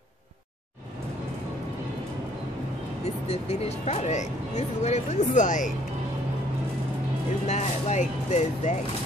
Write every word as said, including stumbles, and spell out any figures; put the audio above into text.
This is the finished product. This is what it looks like. It's not like the exact